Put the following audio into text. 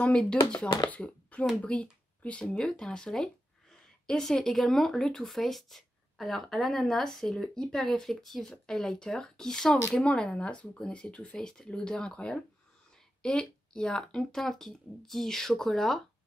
J'en mets deux différents parce que plus on brille, plus c'est mieux, t'as un soleil. Et c'est également le Too Faced. Alors à l'ananas, c'est le Hyper Reflective Highlighter qui sent vraiment l'ananas. Vous connaissez Too Faced, l'odeur incroyable. Et il y a une teinte qui dit chocolat.